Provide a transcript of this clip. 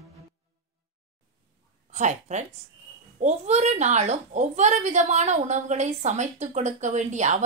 hi friends, ஒவ்வொரு நாளும் ஒவ்வொரு விதமான உணவுகளை சமைத்து கொடுக்க வேண்டிய